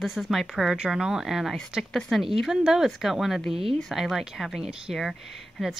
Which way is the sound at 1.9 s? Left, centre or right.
Centre.